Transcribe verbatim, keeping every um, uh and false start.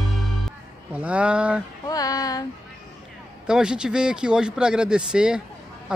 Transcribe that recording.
Olá! Olá! Então a gente veio aqui hoje para agradecer a